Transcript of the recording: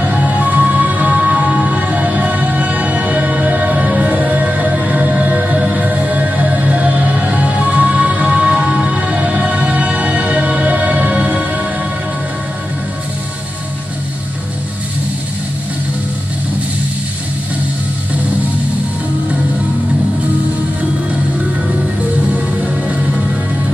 (no speech)